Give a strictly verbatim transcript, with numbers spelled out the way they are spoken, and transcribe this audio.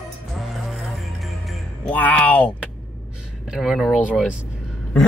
Wow. And we're in a Rolls Royce.